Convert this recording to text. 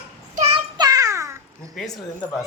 நீ பேசுறது எந்த பாஷை?